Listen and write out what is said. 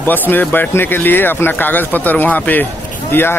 बस में बैठने के लिए अपना कागज पत्र वहाँ पे दिया है।